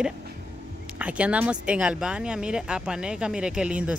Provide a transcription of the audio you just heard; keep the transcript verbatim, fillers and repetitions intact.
Aquí andamos en Albania, mire, Apaneca, mire qué lindo.